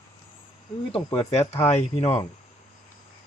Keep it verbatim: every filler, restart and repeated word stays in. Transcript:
อื้อต้องเปิดแฟลชถ่ายพี่น้อง